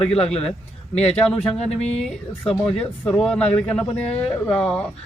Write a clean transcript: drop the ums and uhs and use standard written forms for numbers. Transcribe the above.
लागलेलं आहे आणि याच्या अनुषंगाने मी म्हणजे सर्व नागरिकांना पण हे.